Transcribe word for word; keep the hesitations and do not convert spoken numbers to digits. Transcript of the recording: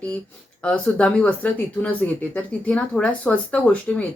अ, सुद्धा मी वस्त्र तिथूनच घेते. तर तिथे ना थोड्या स्वस्त गोष्टी मिळतात.